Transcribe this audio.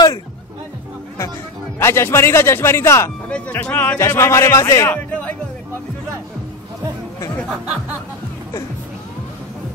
चश्मा नहीं था, चश्मा नहीं था, चश्मा हमारे पास है।